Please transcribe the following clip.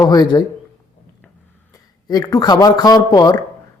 হয়ে যায়। একটু খাবার খাওয়ার পর।